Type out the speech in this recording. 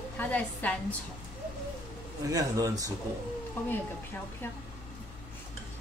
它在三重，应该很多人吃过。后面有个飘飘。